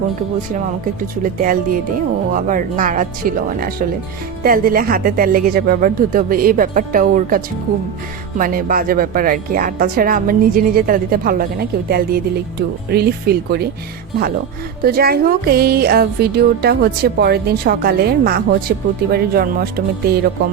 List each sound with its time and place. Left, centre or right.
1.2 s a woman's voice: right
14.8 s speech: right